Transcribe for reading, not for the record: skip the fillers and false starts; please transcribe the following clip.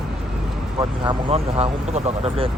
ก่อนสิหาหม้องนอนก็หาฮ่มซะก่อนดอกอันดับแรก